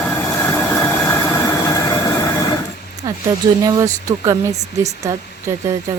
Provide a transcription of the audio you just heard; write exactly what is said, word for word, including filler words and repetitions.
आता जुन्या वस्तू कमीच दिसतात, ज्याच्या त्याच्या.